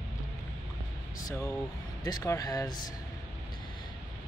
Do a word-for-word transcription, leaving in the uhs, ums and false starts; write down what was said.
So this car has